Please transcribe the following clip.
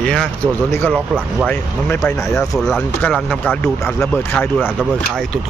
ฮะส่วนตัวนี้ก็ล็อกหลังไว้มันไม่ไปไหนแล้วส่วนรันก็รันทำการดูดอัดระเบิดคายดูดอัดระเบิดคายจุด